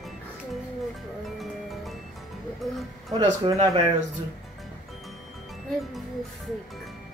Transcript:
What does coronavirus do? Make people sick.